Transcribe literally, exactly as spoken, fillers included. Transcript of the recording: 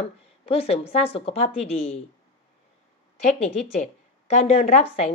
ำเพื่อเสริมสร้างสุขภาพที่ดี เทคนิคที่ เจ็ด การเดินรับแสง